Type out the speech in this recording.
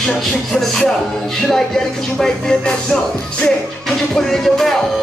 Chick from the south. She like, Daddy, could you make me a nut something? Said, could you put it in your mouth?